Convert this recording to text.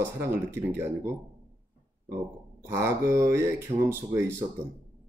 사랑을 느끼는 게 아니고 과거의 경험 속에 있었던.